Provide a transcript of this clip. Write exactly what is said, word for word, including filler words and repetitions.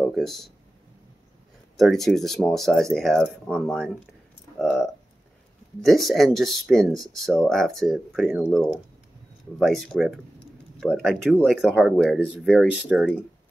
Focus. thirty-two is the smallest size they have online. Uh, this end just spins, so I have to put it in a little vice grip. But I do like the hardware. It is very sturdy.